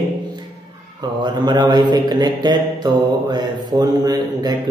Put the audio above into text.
और हमारा wifi connect है तो फ़ोन में गेट।